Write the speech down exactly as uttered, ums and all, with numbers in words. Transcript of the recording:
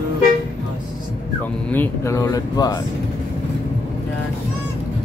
Bengi telolet wae.